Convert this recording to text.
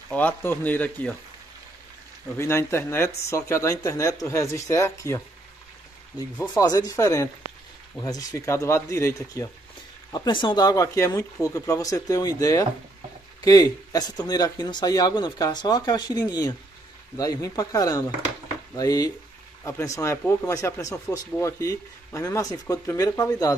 Ó a torneira aqui, ó. Eu vi na internet, só que a da internet o resiste é aqui, ó. Digo, vou fazer diferente. O resiste ficar do lado direito aqui, ó. A pressão da água aqui é muito pouca, pra você ter uma ideia, que essa torneira aqui não saía água não, ficava só aquela xiringuinha. Daí ruim pra caramba. Daí a pressão é pouca, mas se a pressão fosse boa aqui, mas mesmo assim ficou de primeira qualidade.